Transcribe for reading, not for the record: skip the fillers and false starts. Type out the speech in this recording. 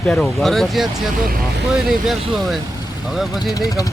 પહેરો, બરોબર? ફરજિયાત છે તો કોઈ નહીં પહેરશું. હવે પછી નહીં.